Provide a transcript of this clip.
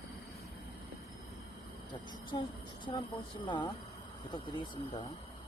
자, 추천 한 번씩만 부탁드리겠습니다.